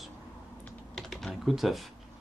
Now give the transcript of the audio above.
I could have.